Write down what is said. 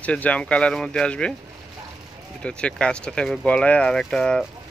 হচ্ছে জাম কালারের মধ্যে আসবে। এটা হচ্ছে কাজটা থাকবে গলায়, আর একটা।